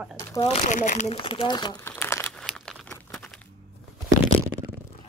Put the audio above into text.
12 or 11 minutes ago, but.